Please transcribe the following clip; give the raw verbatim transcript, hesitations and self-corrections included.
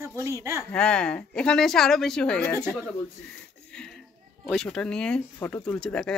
বলি না। হ্যাঁ, এখানে এসে আরো বেশি হয়ে গেছে। ওই সেটা নিয়ে ফটো তুলছে দেখা।